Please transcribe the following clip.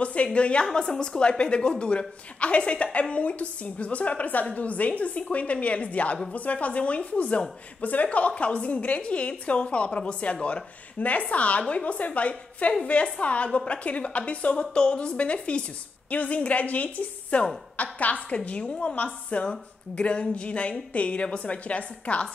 Você ganhar massa muscular e perder gordura. A receita é muito simples, você vai precisar de 250 ml de água, você vai fazer uma infusão. Você vai colocar os ingredientes que eu vou falar pra você agora nessa água e você vai ferver essa água para que ele absorva todos os benefícios. E os ingredientes são a casca de uma maçã grande, né, inteira, você vai tirar essa casca.